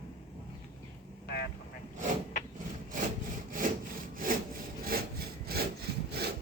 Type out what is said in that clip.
8 Connect.